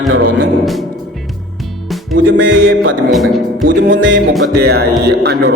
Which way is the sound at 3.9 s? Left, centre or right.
Right.